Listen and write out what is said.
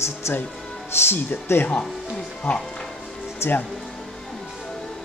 是在细的，对哈，好，这样。